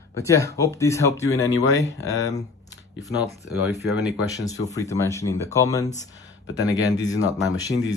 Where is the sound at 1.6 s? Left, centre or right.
Left.